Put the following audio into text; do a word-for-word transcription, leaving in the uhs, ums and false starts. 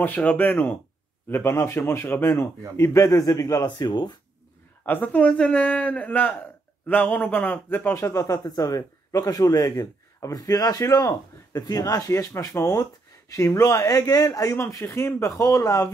משה רבנו, לבניו של משה רבנו, איבד את זה בגלל הסירוב, אז נתנו את זה לאהרון ובניו, זה פרשת ואתה תצווה, לא קשור לעגל. אבל לפי רש"י לא, לפי רש"י יש משמעות שאם לא העגל היו ממשיכים בכור להביא.